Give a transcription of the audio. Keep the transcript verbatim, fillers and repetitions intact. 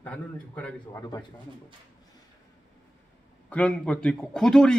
나누는 젓가락에서 와루바시를 하는 거예요. 그런 것도 있고 고도리.